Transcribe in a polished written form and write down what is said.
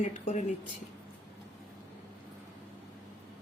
করে নিচ্ছি।